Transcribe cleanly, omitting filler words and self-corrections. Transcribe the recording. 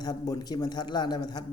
ทัดบนขีดบรรทัดล่างได้บรรทัด